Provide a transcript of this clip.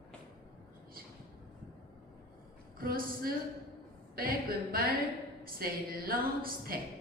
Cross, back 왼발, sailor step.